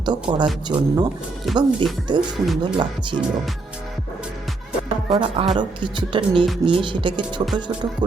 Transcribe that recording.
করার জন্য এবং দেখতেও সুন্দর লাগছিল। তারপর আরও কিছুটা নেট নিয়ে সেটাকে ছোট ছোট করে।